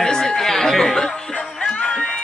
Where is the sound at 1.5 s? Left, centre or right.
Centre.